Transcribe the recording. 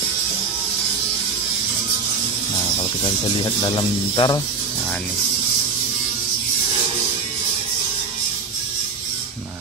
Nah, kalau kita bisa lihat dalam bentar, nah ini. Nah,